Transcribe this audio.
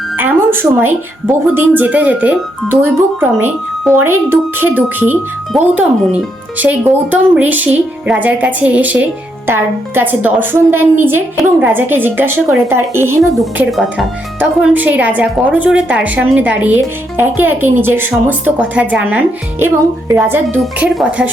এমন সময় বহুদিন যেতে যেতে দৈবক্রমে পরের দুঃখে দুঃখী গৌতম মুনি, সেই গৌতম ঋষি রাজার কাছে এসে তার কাছে দর্শন দেন নিজে এবং রাজাকে জিজ্ঞাসা করে তার এহেন দুঃখের কথা। তখন সেই রাজা করজোড়ে তার সামনে দাঁড়িয়ে একে একে নিজের সমস্ত কথা জানান এবং রাজার দুঃখের কথা।